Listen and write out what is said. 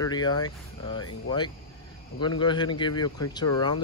30i in white. I'm going to go ahead and give you a quick tour around.